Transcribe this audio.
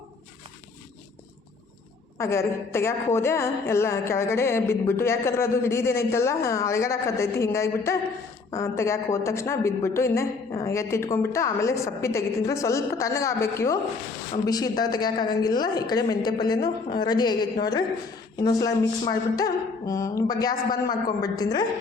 ಹಾಗಾರಿ ತೆಗ್ಯಾಕೆ ಹೋದೆ, ಎಲ್ಲ ಕೆಳಗಡೆ ಬಿದ್ದುಬಿಟ್ಟು. ಯಾಕಂದ್ರೆ ಅದು ಹಿಡಿದೇನೈತಲ್ಲ ಅಳಗಾಡಕತ್ತೈತಿ, ಹಿಂಗಾಗಿಬಿಟ್ಟು ತೆಗ್ಯಾಕೆ ಹೋದ ತಕ್ಷಣ ಬಿದ್ದುಬಿಟ್ಟು. ಇನ್ನೇ ಎತ್ತಿಟ್ಕೊಂಡ್ಬಿಟ್ಟು ಆಮೇಲೆ ಸಪ್ಪಿ ತೆಗಿತೀನಿ ರೀ. ಸ್ವಲ್ಪ ತಣ್ಣಗಾಗಬೇಕು ಇವು, ಬಿಸಿ ಇದ್ದಾಗ ತೆಗ್ಯಾಕಾಗಂಗಿಲ್ಲ. ಈ ಕಡೆ ಮೆಂತ್ಯ ಪಲ್ಯನೂ ರೆಡಿ ಆಗೈತೆ ನೋಡಿರಿ. ಇನ್ನೊಂದ್ಸಲ ಮಿಕ್ಸ್ ಮಾಡಿಬಿಟ್ಟು ಗ್ಯಾಸ್ ಬಂದ್ ಮಾಡ್ಕೊಂಡ್ಬಿಡ್ತೀನಿ ರೀ.